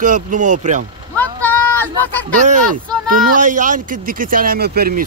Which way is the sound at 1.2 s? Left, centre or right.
Centre.